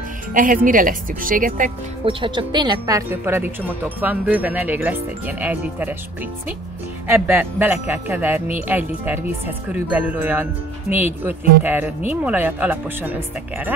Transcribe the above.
Ehhez mire lesz szükségetek? Hogyha csak tényleg pár tő paradicsomotok van, bőven elég lesz egy ilyen 1 literes spricni. Ebbe bele kell keverni 1 liter vízhez körülbelül olyan 4-5 liter nímolajat, alaposan össze kell.